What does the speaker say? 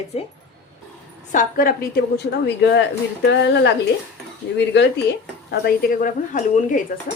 साखर आपली इथे बघू शकता विरतळायला लागले, म्हणजे विरघळतीये. आता इथे काय करू आपण, हलवून घ्यायचं असं.